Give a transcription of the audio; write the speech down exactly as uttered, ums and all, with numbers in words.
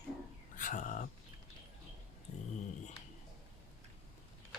ครับ นี่